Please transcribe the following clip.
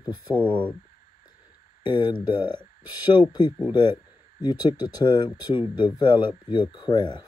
Perform and show people that you took the time to develop your craft.